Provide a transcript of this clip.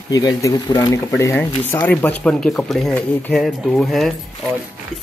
ये गाइस देखो पुराने कपड़े हैं, ये सारे बचपन के कपड़े हैं। एक है, दो है और।